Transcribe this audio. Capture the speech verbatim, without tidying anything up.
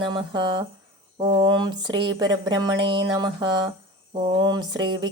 നമഃ. ഓം ശ്രീ പരബ്രഹ്മണേ നമഃ. ഓം ശ്രീ.